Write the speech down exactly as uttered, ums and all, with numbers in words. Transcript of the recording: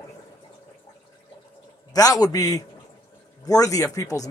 That would be worthy of people's